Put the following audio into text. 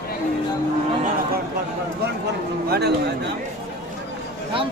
দাম।